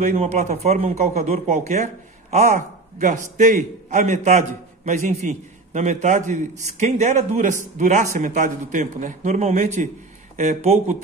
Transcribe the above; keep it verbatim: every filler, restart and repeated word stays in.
Aí numa plataforma, um calcador qualquer. Ah, gastei a metade, mas enfim, na metade, quem dera dura, durasse a metade do tempo, né? Normalmente é pouco.